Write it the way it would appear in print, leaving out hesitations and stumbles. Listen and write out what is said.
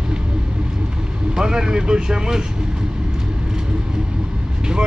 Банальная летучая мышь. 2.